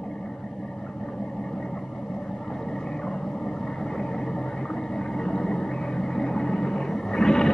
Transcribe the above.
(no speech)